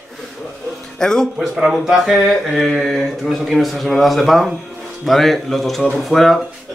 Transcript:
Edu. Pues para el montaje tenemos aquí nuestras rebanadas de pan, ¿vale? Lo tostado por fuera.